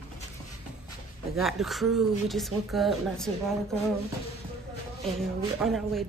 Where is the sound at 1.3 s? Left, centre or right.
Centre.